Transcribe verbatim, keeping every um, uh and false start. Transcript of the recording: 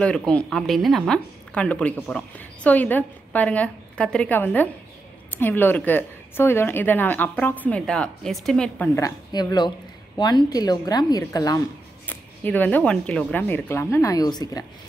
இருக்கும் அப்படின்னு நம்ம கண்டுபிடிக்க போகிறோம். ஸோ இதை பாருங்கள், கத்திரிக்காய் வந்து இவ்வளோ இருக்குது. ஸோ இதை இதை நான் அப்ராக்சிமேட்டாக எஸ்டிமேட் பண்ணுறேன். எவ்வளோ? ஒன் கிலோகிராம் இருக்கலாம். இது வந்து ஒன் கிலோகிராம் இருக்கலாம்னு நான் யோசிக்கிறேன்.